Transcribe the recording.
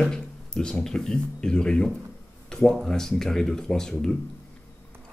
De centre I et de rayon 3 racine carrée de 3 sur 2.